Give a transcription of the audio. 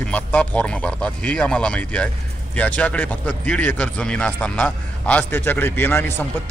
मत्ता form भरतात हेही आम्हाला माहिती आहे. त्याच्याकडे फक्त 1.5 एकर जमीन असताना आज त्याच्याकडे बेनामी संपत्ती.